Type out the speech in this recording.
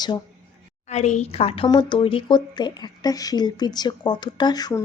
আর এই কাঠামো তৈরি করতে একটা শিল্পীর যে কতটা সুন্দর।